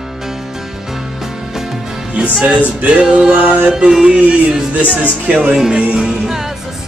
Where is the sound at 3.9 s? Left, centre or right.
Centre.